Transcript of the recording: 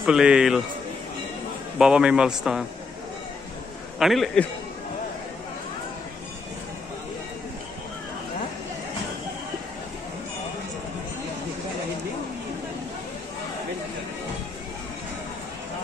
पलेल बाबा mammal स्थान। अनिल।